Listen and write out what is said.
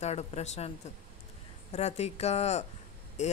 Prashanth. Rathika.